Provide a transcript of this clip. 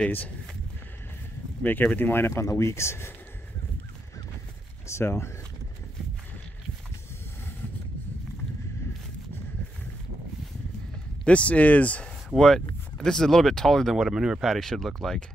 Days. Make everything line up on the weeks. So this is a little bit taller than what a manure patty should look like.